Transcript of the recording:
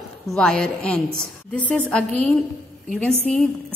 wire ends. This is again, you can see